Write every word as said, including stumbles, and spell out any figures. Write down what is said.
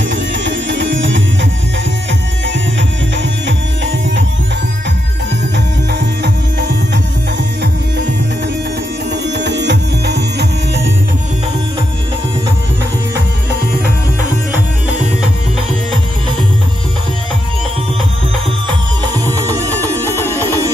(no speech)